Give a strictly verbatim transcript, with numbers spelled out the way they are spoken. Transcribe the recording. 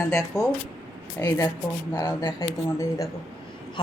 দেখো, এই দেখো, দাঁড়াও দেখাই তোমাদের। এই দেখো।